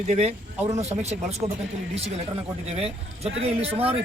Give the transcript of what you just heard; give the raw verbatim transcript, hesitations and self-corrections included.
ಇದ್ದೇವೆ. ಅವರನ್ನು ಸಮೀಕ್ಷೆಗೆ ಬಳಸ್ಕೋಬೇಕಂತ ಡಿ ಸಿಗೆ ಲೆಟರ್ನ ಕೊಟ್ಟಿದ್ದೇವೆ. ಜೊತೆಗೆ ಇಲ್ಲಿ ಸುಮಾರು.